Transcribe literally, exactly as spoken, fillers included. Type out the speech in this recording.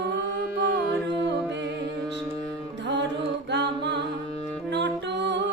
বড় বেশ, ধরো গামা not.